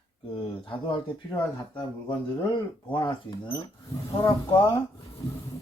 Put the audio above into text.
그 다도할 때 필요한 잡다한 물건들을 보관할 수 있는 서랍과.